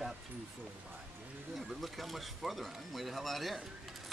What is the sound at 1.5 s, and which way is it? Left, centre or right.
Speech, centre.